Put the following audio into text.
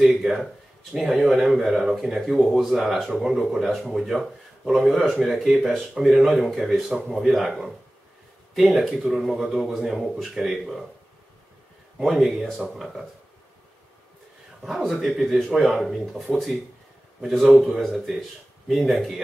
Céggel, és néhány olyan emberrel, akinek jó a hozzáállása, a gondolkodásmódja, valami olyasmire képes, amire nagyon kevés szakma a világon. Tényleg ki tudod magad dolgozni a mókuskerékből. Mondj még ilyen szakmákat. A hálózatépítés olyan, mint a foci vagy az autóvezetés. Mindenki.